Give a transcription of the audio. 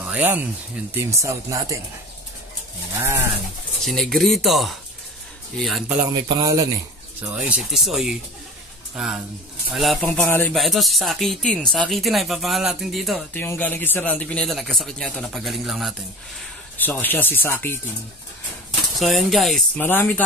Ayan, yung Team South natin. Ayan, si Negrito. Ayan pa lang may pangalan eh. So, ayun, si Tisoy. Ayan. Wala pang pangalan iba. Ito si Sakitin. Sakitin ay papangalan natin dito. Ito yung galing kay Sir Randy Pineda. Nagkasakit niya ito. Napagaling lang natin. So, siya si Sakitin. So, ayan guys. Marami